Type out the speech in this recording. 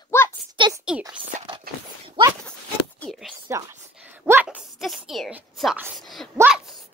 What's this ear sauce? What's this ear sauce? What's this ear sauce? What's